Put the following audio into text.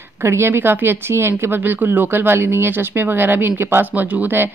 घड़ियाँ भी काफ़ी अच्छी हैं इनके पास, बिल्कुल लोकल वाली नहीं है। चश्मे वगैरह भी इनके पास मौजूद है।